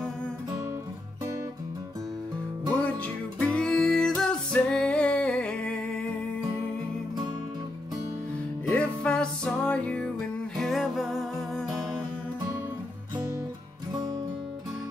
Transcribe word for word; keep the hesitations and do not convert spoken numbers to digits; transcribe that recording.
Would you be the same if I saw you in heaven?